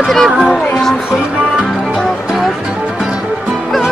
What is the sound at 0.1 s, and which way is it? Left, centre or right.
Speech, centre.